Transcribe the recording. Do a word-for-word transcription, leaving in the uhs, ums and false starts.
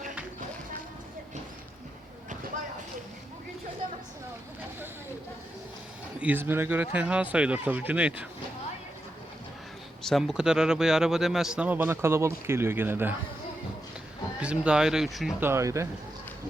Bugün çözemezsin ama. Bugün çözmen İzmir'e göre tenha sayılır tabii Cüneyt. Sen bu kadar arabayı araba demezsin ama bana kalabalık geliyor gene de. Bizim daire üçüncü daire.